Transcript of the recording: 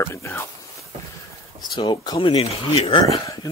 Now. So coming in here, in